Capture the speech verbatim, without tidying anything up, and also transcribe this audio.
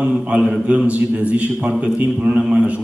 Alergăm zi de zi și parcă timpul nu ne mai ajunge.